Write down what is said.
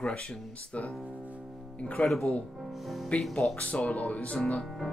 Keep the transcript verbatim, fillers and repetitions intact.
Progressions, the incredible beatbox solos and the